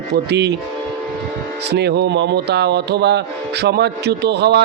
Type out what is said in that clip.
প্রতি স্নেহ, মমতা অথবা সমাজচ্যুত হওয়ার।